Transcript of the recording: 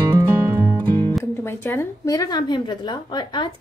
Welcome to my channel. मेरा नाम है मृदुला और आज।